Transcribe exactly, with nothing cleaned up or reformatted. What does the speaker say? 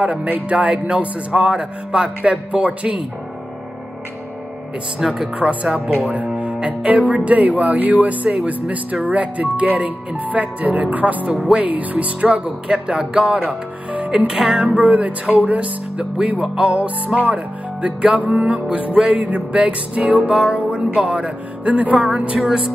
Made diagnosis harder. By February fourteenth, it snuck across our border. And every day while U S A was misdirected, getting infected across the waves, we struggled, kept our guard up. In Canberra, they told us that we were all smarter. The government was ready to beg, steal, borrow, and barter. Then the foreign tourists